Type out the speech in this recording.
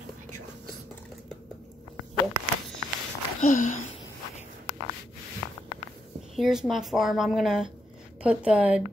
Yeah. Here's my farm. I'm gonna put the